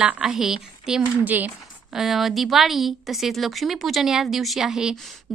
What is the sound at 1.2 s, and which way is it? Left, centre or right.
Speech, right.